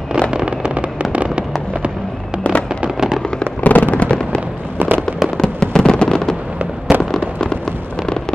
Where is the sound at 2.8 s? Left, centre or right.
Centre.